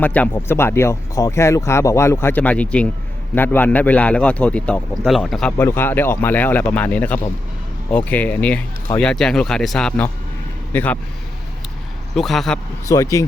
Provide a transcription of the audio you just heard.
มาจำผมสักบาทเดียว ขอแค่ลูกค้าบอกว่าลูกค้าจะมาจริง ๆ นัดวันนัดเวลาแล้วก็โทรติดต่อกับผมตลอดนะครับว่าลูกค้าได้ออกมาแล้วอะไรประมาณนี้นะครับผม โอเค อันนี้ขออนุญาตแจ้งให้ลูกค้าได้ทราบเนาะ นี่ครับ ลูกค้าครับสวยจริง